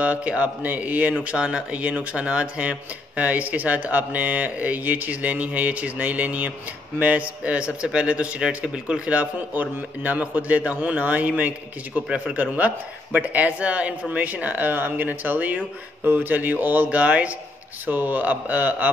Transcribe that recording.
कि आपने ये नुकसानात हैं, इसके साथ आपने ये चीज़ लेनी है, ये चीज़ नहीं लेनी है। मैं सबसे पहले तो स्टेरॉइड्स के बिल्कुल ख़िलाफ़ हूँ और ना मैं ख़ुद लेता हूँ, ना ही मैं किसी को प्रेफर करूँगा। But as a information I am gonna tell you all guys, so अब।